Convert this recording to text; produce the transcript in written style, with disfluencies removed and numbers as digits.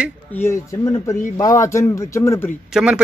ये चमनपुरी बाबा चमनपुरी।